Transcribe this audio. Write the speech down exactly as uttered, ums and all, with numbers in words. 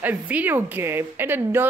A video game and another.